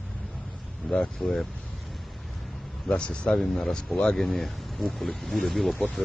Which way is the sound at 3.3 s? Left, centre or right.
Centre.